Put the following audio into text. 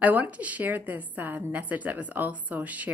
I wanted to share this message that was also shared.